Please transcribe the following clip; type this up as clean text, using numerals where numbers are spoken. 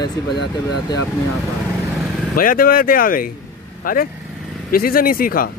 ऐसी बजाते बजाते अपने आप आ गए। बजाते बजाते आ गई। अरे किसी से नहीं सीखा?